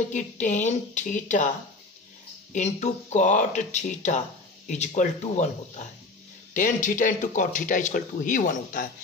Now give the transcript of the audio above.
कि tan theta into cot theta is equal to 1 होता है। Tan theta into cot theta equal to ही 1 होता है।